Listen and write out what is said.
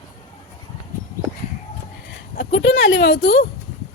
कुठून आली माऊ तू?